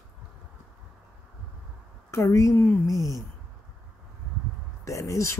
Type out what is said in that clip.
Kareem Main, Dennis.